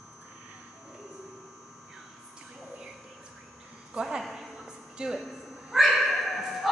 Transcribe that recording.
Go ahead. Do it.